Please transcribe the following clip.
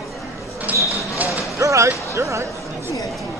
You're right. You're right.